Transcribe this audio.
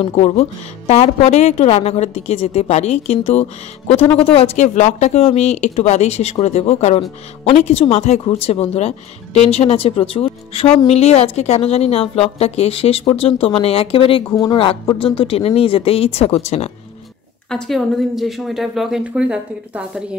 করব, তারপরে একটু রান্নাঘরের দিকে যেতে পারি। কিন্তু কোথাও না কোথাও আজকে ভ্লগটাকেও আমি একটু বাদেই শেষ করে দেবো, কারণ অনেক কিছু মাথায় ঘুরছে বন্ধুরা, টেনশন আছে প্রচুর। সব মিলিয়ে আজকে কেন জানি না ভ্লগটাকে শেষ পর্যন্ত, মানে একেবারে ঘুমানোর আগ পর্যন্ত টেনে নিয়ে যেতে ইচ্ছা করছে না। আজকে অন্যদিন যে সময়টা ভ্লগ এন্ড করি তার থেকে একটু তাড়াতাড়ি।